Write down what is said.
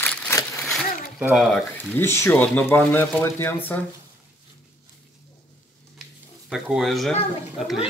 Так, еще одно банное полотенце. Такое же. Отлично.